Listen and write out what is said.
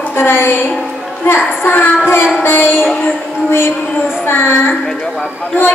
ត្រីរក្សាផែនដីនិងទ្វីបគ្រួសារ។